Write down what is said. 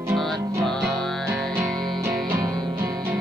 Unfine.